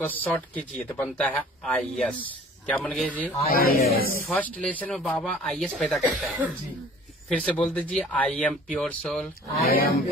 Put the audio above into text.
को शॉर्ट कीजिए तो बनता है IS। क्या बन गया जी? IS। First lesson में बाबा IS पैदा करता है। फिर से बोल दीजिए, I am pure soul. I am.